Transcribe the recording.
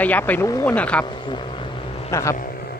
ระยะไปนู้นนะครับ นะครับ